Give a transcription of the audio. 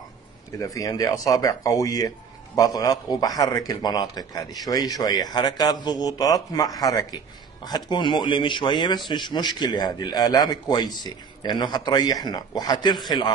إذا في عندي أصابع قوية بضغط وبحرك المناطق هذه شوي شوي، حركات ضغوطات مع حركة. حتكون مؤلمة شوية بس مش مشكلة، هذه الآلام كويسة لأنه حتريحنا وحترخي.